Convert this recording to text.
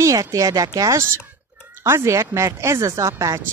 Miért érdekes? Azért, mert ez az Apache.